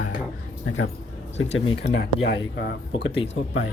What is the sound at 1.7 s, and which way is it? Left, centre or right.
Speech, left.